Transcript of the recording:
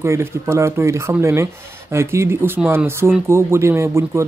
Koy def ci plateau yi di xamle ne kii di Ousmane Sonko bu demee buñ ko.